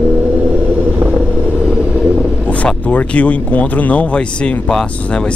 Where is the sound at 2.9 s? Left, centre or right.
Left.